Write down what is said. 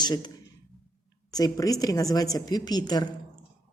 Цей пристрій називається пюпітер.